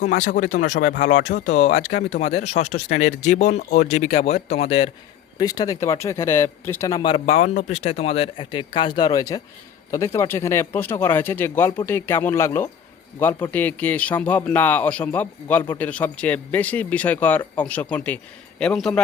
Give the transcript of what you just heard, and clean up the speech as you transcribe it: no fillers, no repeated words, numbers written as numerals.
আশা করি তোমরা সবাই ভালো আছো। তো আজকে আমি তোমাদের ষষ্ঠ শ্রেণীর জীবন ও জীবিকা বইয়ের তোমাদের পৃষ্ঠা দেখতে পাচ্ছ, এখানে পৃষ্ঠা নাম্বার 52 পৃষ্ঠায় তোমাদের একটি কাজ দেওয়া রয়েছে। তো দেখতে পাচ্ছ এখানে প্রশ্ন করা হয়েছে যে গল্পটি কেমন লাগলো, গল্পটি কি সম্ভব না অসম্ভব, গল্পটির সবচেয়ে বেশি বিষয়কর অংশ কোনটি, এবং তোমরা।